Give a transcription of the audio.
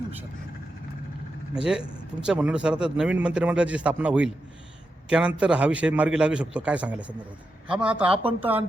येऊ शकतात. म्हणजे तुमच्या म्हणण्यानुसार आता नवीन मंत्रिमंडळाची स्थापना होईल, त्यानंतर हा विषय मार्गी लागू शकतो. काय सांगायला संदर्भात? हा, मग आता आपण तर.